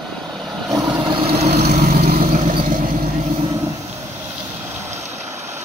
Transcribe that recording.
(no speech)